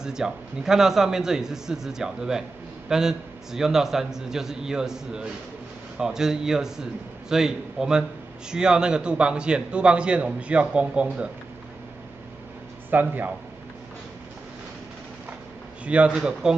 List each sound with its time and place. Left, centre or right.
0.0 s a man's voice: centre
12.9 s a man's voice: right
15.8 s a man's voice: centre